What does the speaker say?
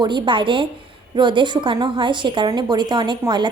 বড়ি বাইরে রোদে শুকানো হয়, সে কারণে বড়িতে অনেক ময়লা।